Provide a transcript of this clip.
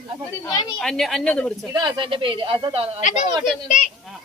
അന്നത് മുറിച്ചോ. ഇത് അസന്റെ പേര്. അസ.